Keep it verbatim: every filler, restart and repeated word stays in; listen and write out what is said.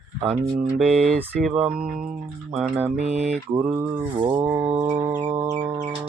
அன்பே சிவம், மனமே குரு. ஓ.